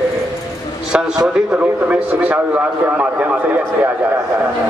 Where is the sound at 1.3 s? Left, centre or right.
Centre.